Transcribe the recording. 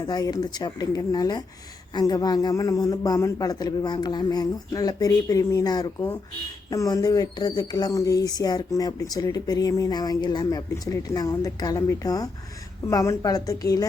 இருந்துச்சு அப்படிங்கிறதுனால அங்கே வாங்காமல் நம்ம வந்து பாம்பன் பாலத்தில் போய் வாங்கலாமே, அங்கே வந்து நல்லா பெரிய பெரிய மீனாக இருக்கும், நம்ம வந்து வெட்டுறதுக்கெல்லாம் கொஞ்சம் ஈஸியாக இருக்குமே அப்படின்னு சொல்லிட்டு பெரிய மீனாக வாங்கிடலாமே அப்படின்னு சொல்லிட்டு நாங்கள் வந்து கிளம்பிட்டோம். பாம்பன் பாலத்துக்கு கீழே.